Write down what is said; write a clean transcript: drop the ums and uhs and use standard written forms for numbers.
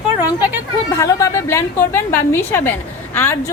রংটাকে খুব ভালোভাবে ব্লেন্ড করবেন বা মিশাবেন। আর